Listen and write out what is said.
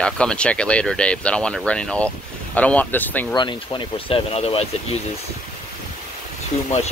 I'll come and check it later today, because I don't want it running all, I don't want this thing running 24/7, otherwise it uses too much.